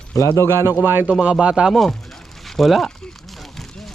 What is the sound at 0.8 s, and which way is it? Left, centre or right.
Speech, right.